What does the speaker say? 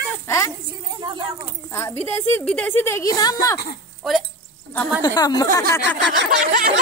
हैं? हाँ, विदेशी, विदेशी देगी ना अम्मा। और अम्मा ने।